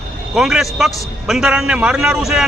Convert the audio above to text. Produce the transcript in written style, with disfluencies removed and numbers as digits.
કોંગ્રેસ પક્ષ બંધારણને મારનારું છે.